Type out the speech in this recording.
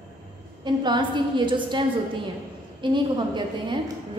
In plants की ये जो स्टेम्स होती हैं इन्हीं को हम कहते हैं।